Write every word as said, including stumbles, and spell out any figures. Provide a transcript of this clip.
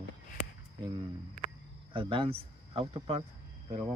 En Advance Auto Parts, pero vamos.